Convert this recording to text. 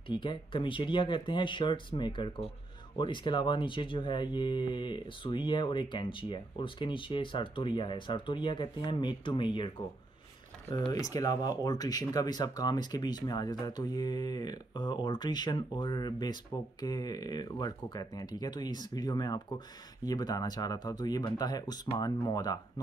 ठीक है। कमीशरिया कहते हैं शर्ट्स मेकर को। और इसके अलावा नीचे जो है ये सुई है और एक कैंची है, और उसके नीचे सार्तोरिया है। सार्तोरिया कहते हैं made to major को। इसके अलावा ऑल्ट्रेशन का भी सब काम इसके बीच में आ जाता है, तो ये ऑल्ट्रेशन और बेस्पोक के वर्क को कहते हैं, ठीक है। तो इस वीडियो में आपको ये बताना चाह रहा था। तो ये बनता है उस्मान मौदा।